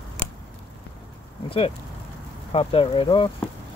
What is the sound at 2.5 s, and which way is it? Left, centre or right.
Speech, left.